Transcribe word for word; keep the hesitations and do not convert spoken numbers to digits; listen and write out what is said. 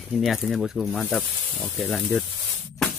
Ini hasilnya bosku, mantap. Oke, lanjut.